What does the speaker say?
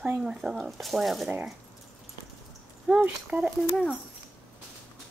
Playing with a little toy over there. Oh, she's got it in her mouth.